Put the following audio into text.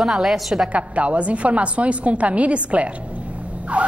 Zona Leste da capital. As informações com Tamires Claire.